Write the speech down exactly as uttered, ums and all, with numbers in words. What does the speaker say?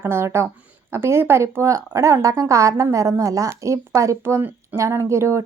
കേട്ടോ. അപ്പോൾ ഈ പരിപ്പ് വട ഉണ്ടാക്കാൻ കാരണം വേറൊന്നുമല്ല, ഈ പരിപ്പും ഞാനാണെങ്കിൽ ഒരു.